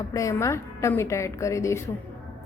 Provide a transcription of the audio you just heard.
આપણે એમાં ટમેટાં એડ કરી દઈશું.